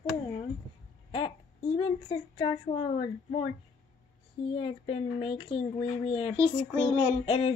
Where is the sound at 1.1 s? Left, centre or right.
Left.